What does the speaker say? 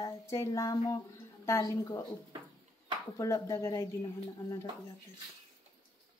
चाहिँ लामो तालिमको उपलब्ध गराइदिनु हुन अनुरोध गर्दछु।